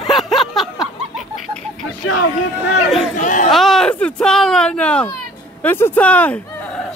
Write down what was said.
Michelle, whoop Mary's ass. Oh, it's a tie right now. It's a tie.